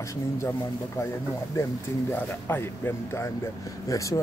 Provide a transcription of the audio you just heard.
Ninjaman, because yuh know dem ting deh a di hype dem time deh. Yuh see.